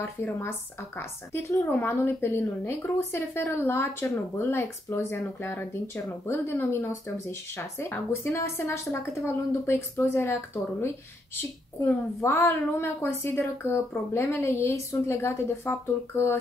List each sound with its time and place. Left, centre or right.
0.0 s speech: left
12.2 s speech: left